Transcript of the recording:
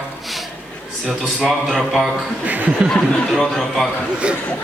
Святослав Драпак, Дмитро Драпак.